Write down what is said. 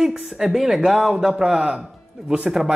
É bem legal, dá pra você trabalhar.